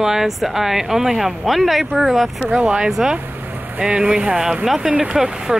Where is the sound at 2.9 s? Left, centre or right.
Centre.